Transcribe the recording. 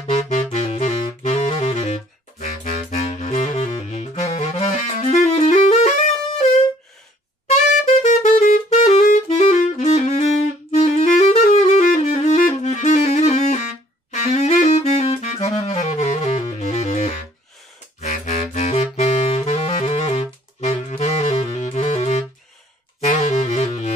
(no speech)